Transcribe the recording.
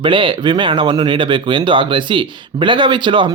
ಬೆಳೆ ವಿಮೆ ಹಣವನ್ನು ನೀಡಬೇಕು ಎಂದು ಆಗ್ರಹಿಸಿ ಬೆಳಗಾವಿ ಚಲೋ.